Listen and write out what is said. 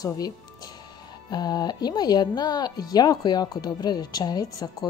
Ima jedna jako, jako dobra rečenica koju